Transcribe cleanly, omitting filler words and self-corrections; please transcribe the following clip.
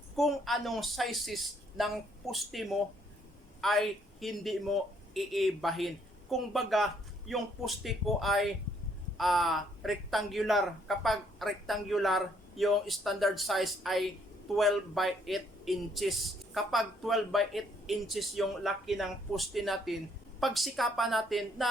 Kung anong sizes ng poste mo ay hindi mo iibahin. Kung baga, yung poste ko ay rectangular. Kapag rectangular, yung standard size ay 12 by 8 inches. Kapag 12 by 8 inches yung laki ng poste natin, pagsikapan natin na